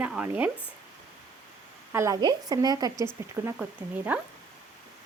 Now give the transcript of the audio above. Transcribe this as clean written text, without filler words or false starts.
Onions, అలాగే సన్నగా cut చేసి పెట్టుకున్న కొత్తిమీర.